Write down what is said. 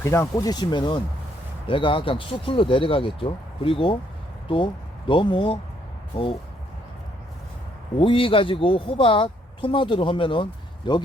그냥 꽂으시면은 얘가 그냥 쑥 흘러 내려가겠죠. 그리고 또 너무 오이 가지고 호박 토마토를 하면은 여기.